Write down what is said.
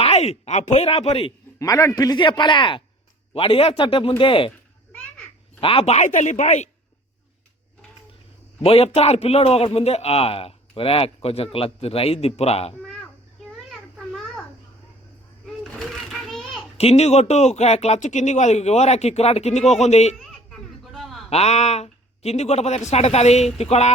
Bye. ఆ పోయి రా పోరి, మళ్ళీ వాడిని పిలిచి చెప్పాలే, వాడు ఏడ్చంటే ముందే. ఆ బాయ్ తల్లి బాయ్ బో చెప్తారు పిల్లోడు ఒకటి ముందే. ఒరే కొంచెం క్లచ్ రై దిప్పురా, కింది కొట్టు క్లచ్ కిందికి, ఓరా కిక్ రాడు కిందికి పోకుంది. కిందికి కొట్టకపోతే ఎట్లా స్టార్ట్ అవుతుంది తిక్కోడా.